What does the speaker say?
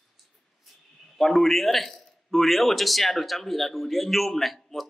Còn đùi đĩa này, đùi đĩa của chiếc xe được trang bị là đùi đĩa nhôm này, một.